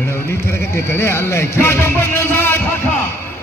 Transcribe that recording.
Rauni targaɗe kare, Allah ya kiyaye. Ga damban nan za a taka.